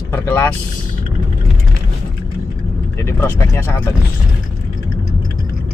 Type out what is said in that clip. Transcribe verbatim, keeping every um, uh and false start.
Berkelas. Jadi prospeknya sangat bagus.